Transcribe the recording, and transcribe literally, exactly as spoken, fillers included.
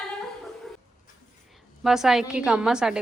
بس آ اک ہی کم آ ساڈے۔